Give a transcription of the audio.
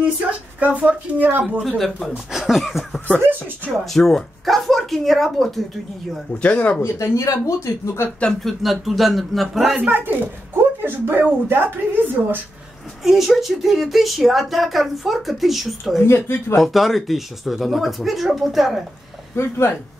Несешь, конфорки не работают. Что такое? Слышишь, что? Чего? Конфорки не работают у нее. У тебя не работает? Нет, они работают, но как там что-то надо туда направить. Вот смотри, купишь БУ, да, привезешь. И еще 4000, одна конфорка 1000 стоит. Нет, тетя Валь. 1500 стоит одна конфорка. Ну вот теперь уже полтора. Тетя Валь.